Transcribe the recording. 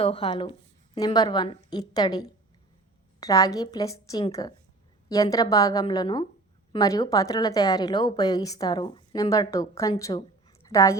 లోహాలు. నెంబర్ 1 ఇత్తడి, రాగి ప్లస్ జింక్, యంత్ర భాగములను మరియు పాత్రల తయారీలో ఉపయోగిస్తారు. నెంబర్ 2 కంచు, రాగి.